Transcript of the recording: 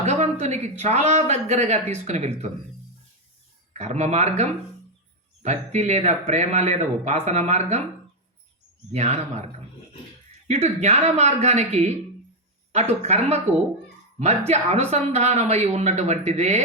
భగవంతునికి చాలా దగ్గరగా తీసుకుని వెళ్తుంది. కర్మ మార్గం, భక్తి లేదా ప్రేమ లేదా ఉపాసన మార్గం, జ్ఞాన మార్గం. ఇటు జ్ఞాన మార్గానికి అటు కర్మకు మధ్య అనుసంధానమై ఉన్నటువంటిదే.